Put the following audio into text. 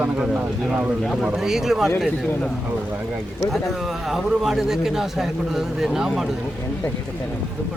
ಜೀರ್ಣಾಭಿವೃದ್ಧಿ ಮಾಡೋದು. ಈಗಲೂ ಮಾಡ್ತಾ ಇದ್ದೇವೆ. ಅದು ಅವರು ಮಾಡಿದ್ದಕ್ಕೆ ನಾವು ಸಹಾಯ ಕೊಡೋದು, ಅದೇ ನಾವು ಮಾಡೋದು.